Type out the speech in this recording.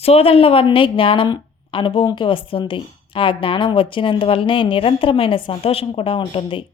శోధనల వల్లనే జ్ఞానం అనుభవంకి వస్తుంది. ఆ జ్ఞానం వచ్చినందువల్లనే నిరంతరమైన సంతోషం కూడా ఉంటుంది.